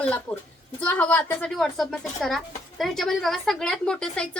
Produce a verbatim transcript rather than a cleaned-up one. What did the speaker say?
कोल्हापूर. जो हवा त्यासाठी व्हॉट्सअप मेसेज करा. तर ह्याच्यामध्ये बघा, सगळ्यात मोठ्या साईजचं.